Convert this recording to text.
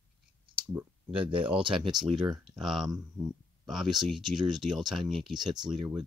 The all-time hits leader. Obviously, Jeter is the all-time Yankees hits leader with